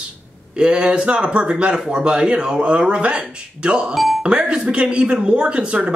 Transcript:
Yeah, it's not a perfect metaphor, but, you know, revenge. Duh. Americans became even more concerned about